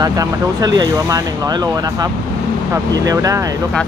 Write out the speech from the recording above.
การบรรทุกเฉลี่ยอยู่ประมาณ 100 โลนะครับ ขับขี่เร็วได้ลูกค้า